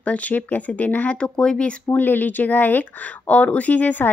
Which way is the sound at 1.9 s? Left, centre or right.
Left.